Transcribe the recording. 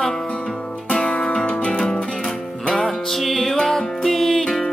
街は。